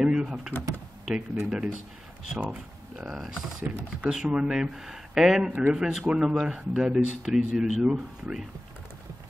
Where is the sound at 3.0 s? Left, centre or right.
Centre.